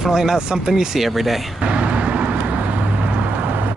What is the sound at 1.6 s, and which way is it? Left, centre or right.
Vehicle, right.